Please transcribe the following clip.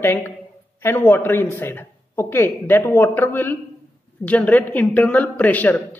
Tank and water inside. Okay, that water will generate internal pressure.